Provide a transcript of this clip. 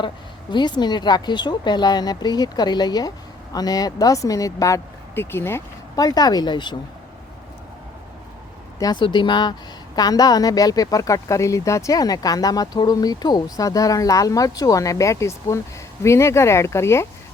20 minute રાખીશું. પહેલાં એને પ્રીહીટ કરી લઈએ અને 10 મિનિટ બાદ ટીકીને પલટાવી લઈશું. ત્યાં સુધીમાં કાંદા અને બેલ પેપર કટ કરી લીધા છે અને કાંદામાં થોડું મીઠું, સાધારણ લાલ મરચું અને 2 teaspoon vinegar add કરીએ.